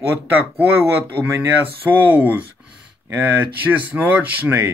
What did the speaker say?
Вот такой вот у меня соус чесночный.